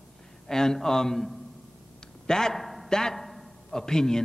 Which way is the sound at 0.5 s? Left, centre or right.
Centre.